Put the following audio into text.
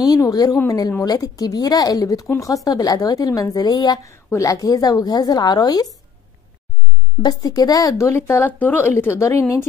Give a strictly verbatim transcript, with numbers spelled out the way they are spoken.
وغيرهم من المولات الكبيرة اللي بتكون خاصة بالادوات المنزلية والأجهزة وجهاز العرايس. بس كده دول الثلاث طرق اللي تقدري ان انت.